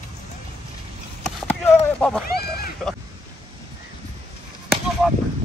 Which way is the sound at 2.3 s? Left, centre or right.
Left.